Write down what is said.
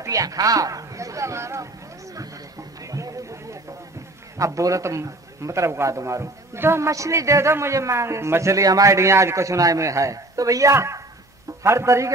खाओ। अब बोलो तो मतलब का तुम्हारो? दो मछली दे दो मुझे मांगे। मछली हमारे यहाँ आज कुछ ना में है। तो भैया हर तरीके।